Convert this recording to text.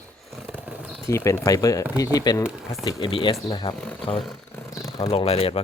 ที่เป็นไฟเบอร์ที่เป็นพลาสติก ABS นะครับเขาลงรายละเอียดว่า